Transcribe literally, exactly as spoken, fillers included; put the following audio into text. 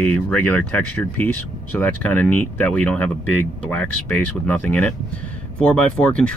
A regular textured piece, so that's kinda neat. That way you don't have a big black space with nothing in it. four by four control.